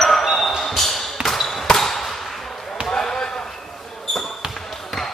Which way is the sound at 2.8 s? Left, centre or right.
Left.